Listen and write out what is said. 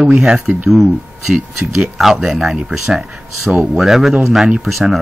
We have to do to get out that 90%? So whatever those 90% of